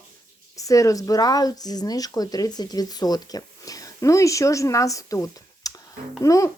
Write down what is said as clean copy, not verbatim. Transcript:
Все розбирають зі знижкою 30%. Ну і що ж в нас тут? Ну,